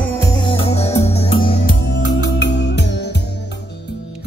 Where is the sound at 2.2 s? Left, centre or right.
Left.